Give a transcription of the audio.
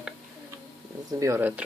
Zbiorę.